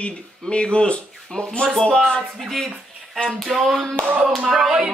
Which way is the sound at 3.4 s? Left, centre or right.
Centre.